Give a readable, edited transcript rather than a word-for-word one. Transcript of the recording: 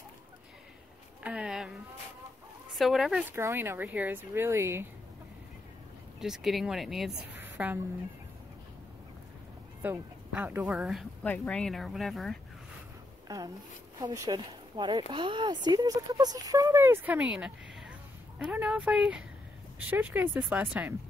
So whatever's growing over here is really just getting what it needs from the outdoor, like rain or whatever. Probably should water it. Ah, see, there's a couple of strawberries coming. I don't know if I showed you guys this last time.